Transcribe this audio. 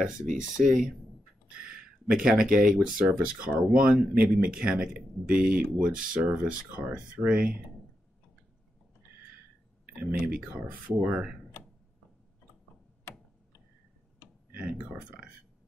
SVC. Mechanic A would service car 1. Maybe mechanic B would service car 3. And maybe car 4. And car 5.